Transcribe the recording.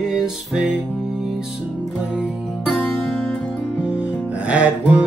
His face away. At one.